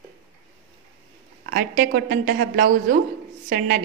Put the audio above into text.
ಅಳತೆ ಕೊಟ್ಟಂತಹ ಬ್ಲೌಸು ಸಣ್ಣದಿದೆ.